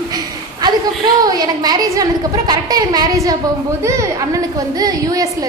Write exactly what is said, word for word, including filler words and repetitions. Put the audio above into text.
அதுக்கப்புறம் எனக்கு மேரேஜ் ஆனதுக்கப்புறம் கரெக்டாக எனக்கு மேரேஜ் ஆக போகும்போது அண்ணனுக்கு வந்து யூஎஸ்ல.